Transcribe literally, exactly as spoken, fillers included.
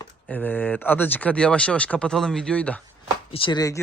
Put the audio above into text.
Evet Adacık, hadi yavaş yavaş kapatalım videoyu da. İçeriye gir.